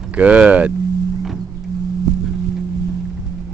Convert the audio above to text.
Good.